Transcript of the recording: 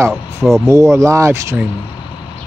Out for more live streaming.